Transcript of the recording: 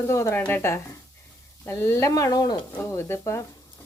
തോന്നണ കേട്ടാ, നല്ല മണമാണ്. ഓ, ഇതിപ്പോൾ.